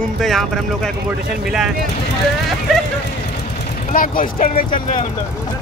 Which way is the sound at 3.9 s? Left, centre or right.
Left.